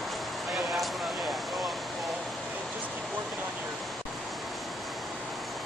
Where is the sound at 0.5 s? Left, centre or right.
Centre.